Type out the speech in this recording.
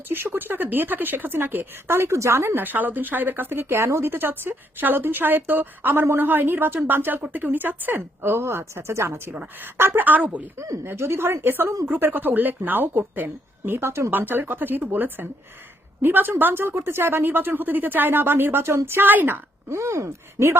2500 কোটি টাকা দিয়ে থাকে শেখ হাসিনাকে, তাহলে একটু জানেন না সালাউদ্দিন সাহেবের কাছ থেকে কেন দিতে চাচ্ছে? সালাউদ্দিন সাহেব তো আমার মনে হয় নির্বাচন বানচাল করতে কি উনি চাচ্ছেন? ও আচ্ছা আচ্ছা, জানা ছিল না। তারপরে আরো বলি, যদি ধরেন এস আলম গ্রুপের কথা উল্লেখ নাও করতেন, নির্বাচন বানচালের কথা যেহেতু বলেছেন, নির্বাচন বানচাল করতে চায় বা নির্বাচন হতে দিতে চায় না বা নির্বাচন চায় না, নির্বাচন।